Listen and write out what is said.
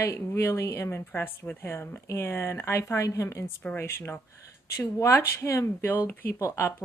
I really am impressed with him, and I find him inspirational. To watch him build people up.